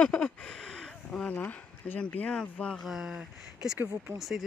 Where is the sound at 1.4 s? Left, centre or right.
Left.